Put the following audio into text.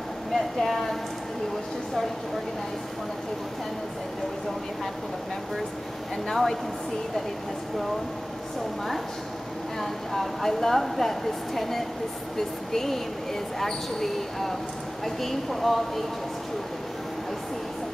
Met Dan, he was just starting to organize Kona Table Tennis, and there was only a handful of members. And now I can see that it has grown so much. And I love that this game is actually a game for all ages, truly. I see some